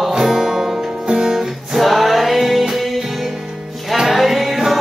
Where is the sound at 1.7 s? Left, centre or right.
Centre.